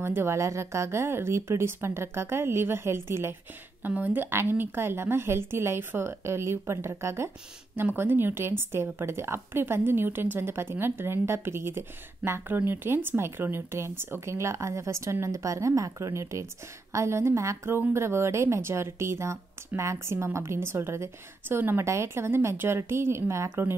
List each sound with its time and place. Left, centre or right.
0.0 s a woman's voice: right